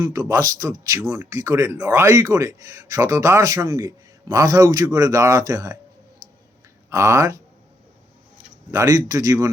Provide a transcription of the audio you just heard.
বাস্তব জীবন, কি করে লড়াই করে সততার সঙ্গে মাথা উঁচু করে দাঁড়াতে হয়, আর দারিদ্র জীবনে।